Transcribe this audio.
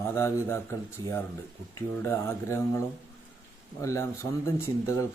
മാതാപിതാക്കൾ ചെയ്യാറുണ്ട്. കുട്ടികളുടെ ആഗ്രഹങ്ങളും എല്ലാം സ്വന്തം ചിന്തകൾക്ക്.